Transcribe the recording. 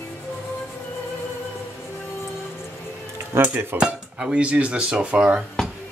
Okay, folks, how easy is this so far?